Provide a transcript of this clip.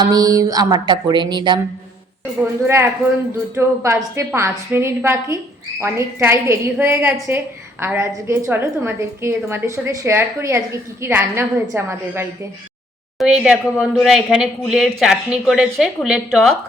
আমি আমারটা করে নিলাম। তো বন্ধুরা, এখন 2টো বাজতে 5 মিনিট বাকি, অনেকটাই দেরি হয়ে গেছে। আর আজকে চলো তোমাদের সাথে শেয়ার করি আজকে কি কি রান্না হয়েছে আমাদের বাড়িতে। তো এই দেখো বন্ধুরা, এখানে কুলের চাটনি করেছে, কুলের টক।